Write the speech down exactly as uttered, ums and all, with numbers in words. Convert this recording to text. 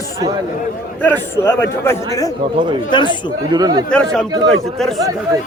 তেরোশো, হ্যাঁ ভাই, ঠকাইছি রে। তেরোশো, তেরোশো, আমি ঠকাইছি তেরোশো।